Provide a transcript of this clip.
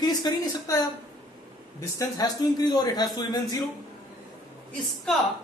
Increase कर ही नहीं सकता यार, distance has to increase और it has to remain zero. इसका।